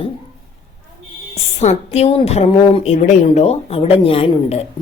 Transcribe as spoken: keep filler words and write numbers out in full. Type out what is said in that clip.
സത്യവും ധർമ്മവും എവിടെയുണ്ടോ അവിടെ ഞാനുണ്ട്.